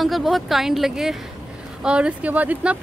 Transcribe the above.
Uncle बहुत kind लगे। और उसके बाद इतना।